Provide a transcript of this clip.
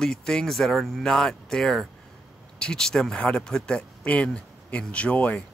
Things that are not there. Teach them how to put the in enjoy.